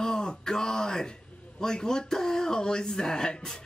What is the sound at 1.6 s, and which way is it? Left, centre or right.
Speech, centre.